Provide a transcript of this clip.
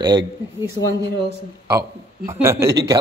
Egg. He's 1 year also. Oh, you got.